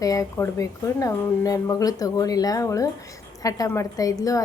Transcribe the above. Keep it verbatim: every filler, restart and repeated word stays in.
ಕೈಯಾಗ ಕೊಡಬೇಕು. ನಾವು ನನ್ನ ಮಗಳು ತಗೊಳ್ಳಿಲ್ಲ, ಅವಳು ಹಠ ಮಾಡ್ತಾಯಿದ್ಲು.